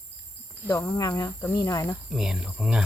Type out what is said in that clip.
ดอกงามๆเนาะก็มีหน่อยเนาะ แม่นดอกงาม